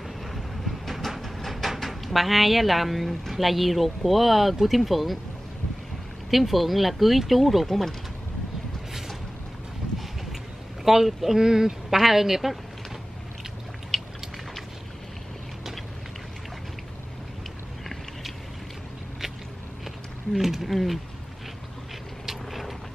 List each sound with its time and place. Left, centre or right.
0.3 s a sound: centre
6.3 s speech: centre
9.8 s boat: right
10.8 s a man's voice: centre
13.9 s a sound: centre
20.3 s speech: centre
22.2 s vehicle: centre